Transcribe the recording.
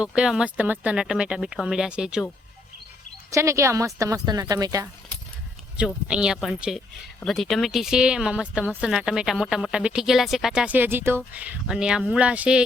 કેવા મસ્ત મસ્તના ટમેટા બીઠવા મળ્યા છે. જો છે ને કેવા મસ્ત મસ્તના ટમેટા. જો અહીંયા પણ છે, આ બધી ટમેટી છે, એમાં મસ્ત મસ્તના ટમેટા મોટા મોટા બેઠી ગયેલા છે, કાચા છે હજી તો. અને આ મૂળા છે.